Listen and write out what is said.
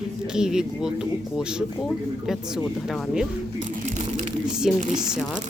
Ківі Голд у кошику 500 грамів 70.